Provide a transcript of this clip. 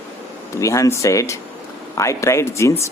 Vihan said, "I tried jeans.